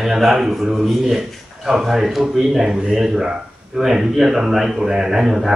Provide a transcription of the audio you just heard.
နိုင်ငံသားတွေကို ဘယ်လိုနည်းနဲ့ အထောက်အထားတွေ ထုတ်ပေးနိုင်မလဲဆိုတာ ပြောရင် ဒုတိယသမ္မတကြီးကိုယ်တိုင်က လမ်းညွှန်ထား။